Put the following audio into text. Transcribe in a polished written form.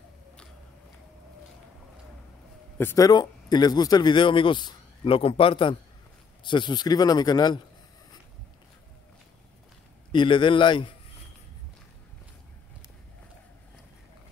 Espero y les guste el video, amigos. Lo compartan, se suscriban a mi canal y le den like.